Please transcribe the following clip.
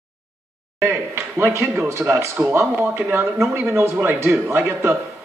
My kid goes to that school. I'm walking down there. No one even knows what I do. I get the,